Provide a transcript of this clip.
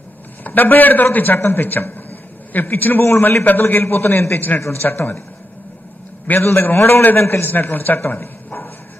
77 తర్వాత ఈ చట్టం తెచ్చాం. ఇచ్చిన భూములు మళ్ళీ పెద్దలకు వెళ్ళిపోతున్నాయని తెచ్చినటువంటి చట్టం అది. పేదల దగ్గర ఉండడం లేదని తెలిసినటువంటి చట్టం అది.